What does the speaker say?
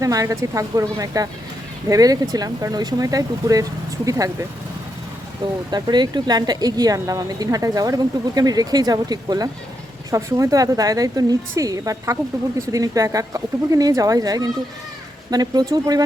মায়ের কাছেই থাকবো এরকম একটা ভেবে রেখেছিলাম, কারণ ওই সময়টাই টুপুরের ছুটি থাকবে। তো তারপরে একটু প্ল্যানটা এগিয়ে আনলাম আমি দিনহাটায় যাওয়ার, এবং টুপুরকে আমি রেখেই যাবো ঠিক করলাম। সবসময় তো এত দায় দায়িত্ব নিচ্ছি, এবার থাকুক টুপুর কিছুদিন একটু একা, টুপুরকে নিয়ে যাওয়াই যায়, কিন্তু মানে প্রচুর পরিমাণ।